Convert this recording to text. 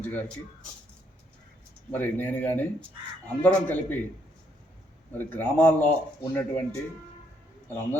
గారికి మరి నేను కానీ అందరం కలిపి మరి గ్రామాల్లో ఉన్నటువంటి మరి అందరం.